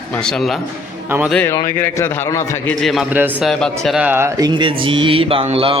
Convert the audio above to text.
মাশাআল্লাহ, আমাদের অনেকের একটা ধারণা থাকে যে মাদ্রাসায় বাচ্চারা ইংরেজি, বাংলা।